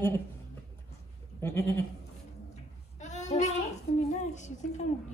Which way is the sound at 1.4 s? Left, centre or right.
Centre.